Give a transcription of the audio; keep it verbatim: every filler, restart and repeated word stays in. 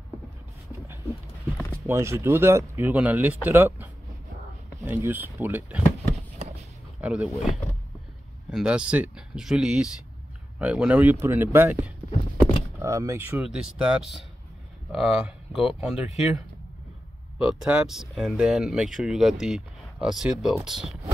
Once you do that, you're gonna lift it up and just pull it out of the way, and that's it. It's really easy, right? Whenever you put it in the back, uh, make sure these tabs uh, go under here, belt tabs, and then make sure you got the uh, seat belts.